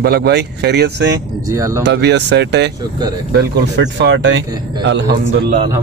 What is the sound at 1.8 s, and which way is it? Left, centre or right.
A man's voice, right.